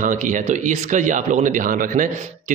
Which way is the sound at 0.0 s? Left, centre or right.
Right.